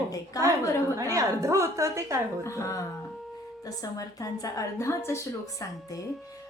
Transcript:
काय बरं होता? आणि अर्ध होतं ते काय होतं? हा, तर समर्थांचा अर्धाच श्लोक सांगते.